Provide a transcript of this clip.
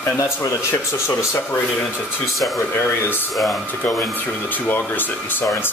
And that's where the chips are sort of separated into two separate areas to go in through the two augers that you saw.